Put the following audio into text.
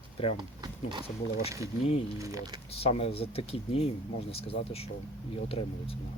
Прям, ну, це були важкі дні, і от саме за такі дні можна сказати, що і отримали цю нагороду.